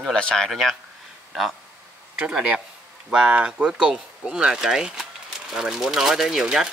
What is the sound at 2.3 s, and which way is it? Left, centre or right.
Speech, centre.